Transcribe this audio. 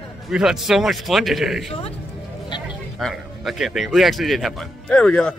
We've had so much fun today. I don't know. I can't think. We actually did have fun. There we go.